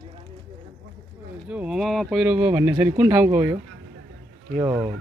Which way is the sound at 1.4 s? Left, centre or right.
Centre.